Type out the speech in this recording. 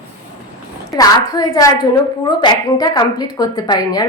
রাত হয়ে যাওয়ার জন্য পুরো প্যাকিংটা কমপ্লিট করতে পারিনি। আর